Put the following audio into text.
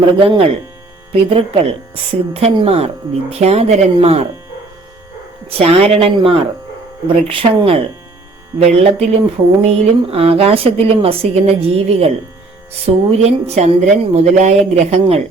മൃഗങ്ങൾ, പിതൃക്കൾ, സിദ്ധന്മാർ, വിദ്യാധരന്മാർ, ചാരണന്മാർ, വൃക്ഷങ്ങൾ, വെള്ളത്തിലും ഭൂമിയിലും ആകാശത്തിലും വസിക്കുന്ന ജീവികൾ, സൂര്യൻ, ചന്ദ്രൻ മുതലായ ഗ്രഹങ്ങൾ.